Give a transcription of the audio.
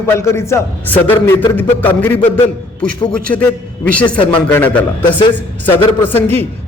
पालकर हिचा सदर नेत्रदीपक कामगिरीबद्दल पुष्पगुच्छ देत विशेष सन्मान करण्यात आला. तसेच सदर प्रसंगी.